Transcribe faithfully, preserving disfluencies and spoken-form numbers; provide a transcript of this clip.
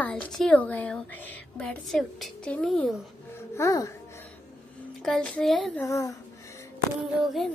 आलसी हो गए हो, बेड से उठते नहीं हो। हाँ, कल से है ना तुम लोग है।